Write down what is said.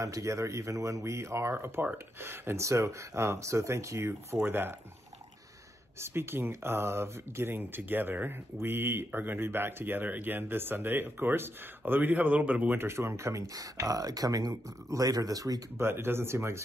Together even when we are apart. And so thank you for that. Speaking of getting together, we are going to be back together again this Sunday, of course, although we do have a little bit of a winter storm coming later this week, but it doesn't seem like it's